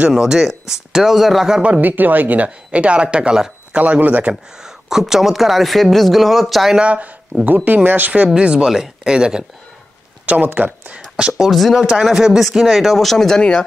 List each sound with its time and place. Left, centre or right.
0.1 s speech: centre
1.8 s speech: right; by 3.5 s centre
3.7 s speech: right
4.6 s speech: centre
6.8 s speech: right
7.4 s speech: right
8.4 s speech: right
8.6 s speech: centre
10.2 s speech: right
11.1 s speech: centre
11.4 s speech: centre